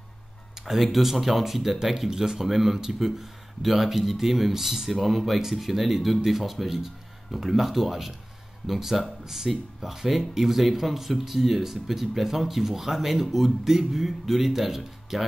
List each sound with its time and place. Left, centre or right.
0.6 s music: centre
0.9 s speech: centre